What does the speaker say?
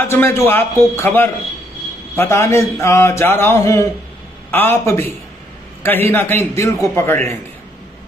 आज मैं जो आपको खबर बताने जा रहा हूं, आप भी कहीं ना कहीं दिल को पकड़ लेंगे।